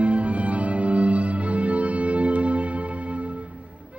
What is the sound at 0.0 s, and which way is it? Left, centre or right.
Music, right.